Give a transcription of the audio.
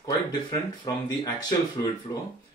quite different from the actual fluid flow.